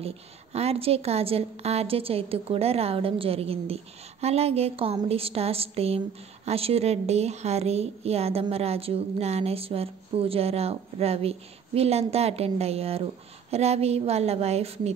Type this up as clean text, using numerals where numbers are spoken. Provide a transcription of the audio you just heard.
RJ Kajal, RJ Chaitu కూడా రావడం జరిగింది. అలాగే comedy stars team Ashu Reddy, Hari, Yadammaraju, Gnaneshwar, Poojarao, Ravi వీళ్ళంతా అటెండ్ అయ్యారు. రవి వాళ్ళ వైఫ్.